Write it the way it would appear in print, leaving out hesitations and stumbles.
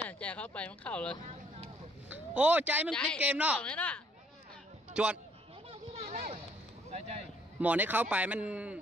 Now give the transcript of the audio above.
ແຈເຂົ້າໄປມັນເຂົ້າເລີຍ. ໂອ້ ໃຈມັນພລິກເກມເນາະ. ຈວດ ໝໍນີ້ເຂົ້າໄປມັນ